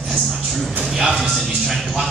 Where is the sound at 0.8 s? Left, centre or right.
Centre.